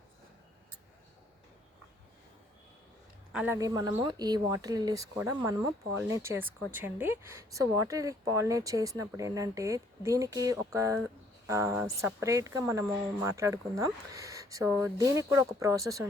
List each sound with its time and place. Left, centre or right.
3.3 s speech: centre